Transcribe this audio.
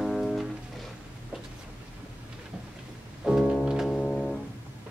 (no speech)